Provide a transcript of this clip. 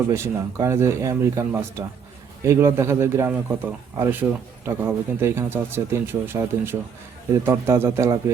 বেশি না, কারণ এই যে আমেরিকান মাছটা, এইগুলো দেখা যায় গ্রামে কত 250 টাকা হবে, কিন্তু এখানে চাচ্ছে 300, 350। এই যে তরতাজা তেলাপিয়া।